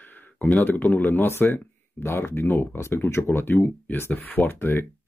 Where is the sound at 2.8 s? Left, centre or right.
Left.